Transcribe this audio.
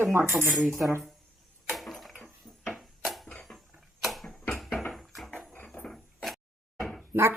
ಮಾಡ್ಕೊಂಬಿಡ್ರಿ ಈ ಥರ. ನಾಲ್ಕು.